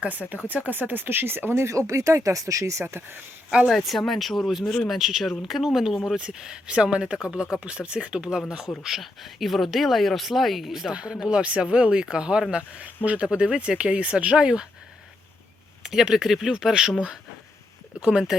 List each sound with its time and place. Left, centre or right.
0.0 s speech: right
2.8 s speech: right
3.7 s speech: centre
4.9 s speech: centre
15.8 s speech: centre
18.0 s speech: centre